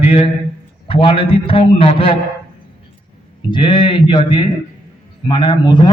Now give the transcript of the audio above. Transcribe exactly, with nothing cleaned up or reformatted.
দিয়ে কোয়ালিটি থক নথক যে সিহঁতি মানে।